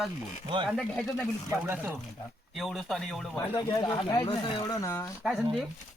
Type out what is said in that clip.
बोल. होय. कांदा घ्यायचाच नाही बिलकुल. एवढंच एवढंच आणि एवढं बोल. कांदा घ्यायचा. एवढं एवढं ना. काय संदीप?